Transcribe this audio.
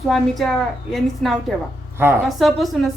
स्वामीच्या यांनीच नाव ठेवा. हा. का सपासूनच.